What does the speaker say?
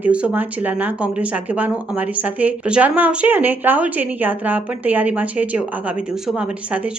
દિવસોમાં જિલ્લાના કોંગ્રેસ આગેવાનો અમારી સાથે પ્રચારમાં આવશે અને રાહુલજીની યાત્રા પણ તૈયારીમાં છે, જેઓ આગામી દિવસોમાં અમારી સાથે.